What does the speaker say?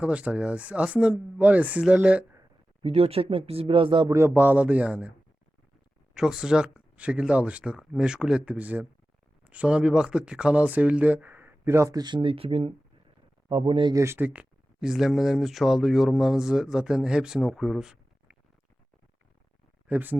Arkadaşlar ya aslında var ya, sizlerle video çekmek bizi biraz daha buraya bağladı yani. Çok sıcak şekilde alıştık. Meşgul etti bizi. Sonra bir baktık ki kanal sevildi. Bir hafta içinde 2000 aboneye geçtik. İzlenmelerimiz çoğaldı. Yorumlarınızı zaten hepsini okuyoruz. Hepsini.